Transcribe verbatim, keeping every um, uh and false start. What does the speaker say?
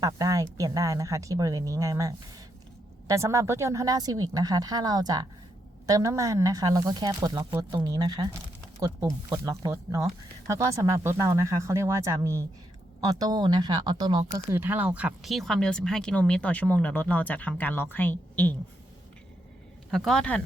ปรับได้เปลี่ยนได้นะคะ ที่บริเวณนี้ง่ายมาก แต่สำหรับรถยนต์ Honda Civic นะคะ ถ้าเราจะเติมน้ำมันนะคะ เราก็แค่ปลดล็อกรถตรงนี้นะคะ กดปุ่มปลดล็อกรถเนาะแล้วก็สำหรับรถเรานะคะเขาเรียกว่าจะมี auto นะคะ auto lock ก็คือถ้าเราขับที่ความเร็ว สิบห้า กิโลเมตรต่อชั่วโมงเดี๋ยวรถเราจะทำการล็อกให้เอง แล้วก็ถัด